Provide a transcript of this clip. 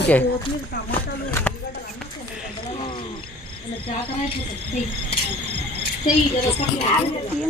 Okay. కొత్తిమీర, టమాటాలు, ఉల్లిగడ్డలు అన్నీ వస్తాయి 300. జాతర అయిపోతుంది. చెయ్యి, చెయ్యి, ఏదో ఒకటి.